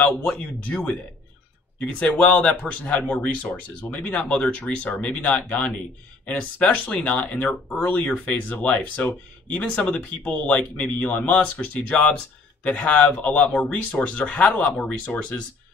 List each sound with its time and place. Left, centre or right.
0.0 s a man's voice: centre